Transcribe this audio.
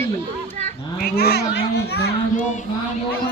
นายงว่าไงนายงนายง